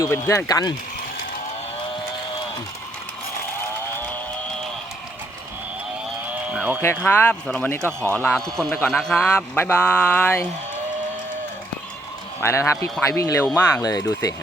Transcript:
อยู่เป็นเพื่อนกัน โอเคครับสำหรับวันนี้ก็ขอลาทุกคนไปก่อนนะครับบ๊ายบาย ไปแล้วนะครับพี่ควายวิ่งเร็วมากเลยดูสิ